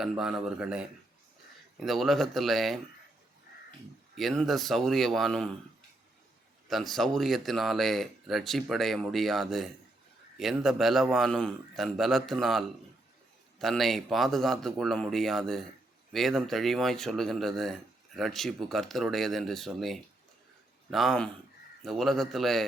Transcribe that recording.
அன்பானவர்களே, இந்த உலகத்தில் எந்த சௌரியவானும் தன் சௌரியத்தினாலே ரட்சிப்படைய முடியாது. எந்த பலவானும் தன் பலத்தினால் தன்னை பாதுகாத்து கொள்ள முடியாது. வேதம் தெளிவாய் சொல்லுகின்றது, ரட்சிப்பு கர்த்தருடையது என்று சொல்லி. நாம் இந்த உலகத்தில்